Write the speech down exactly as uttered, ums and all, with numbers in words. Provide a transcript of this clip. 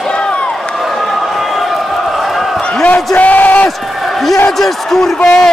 Jedziesz! Jedziesz, kurwo!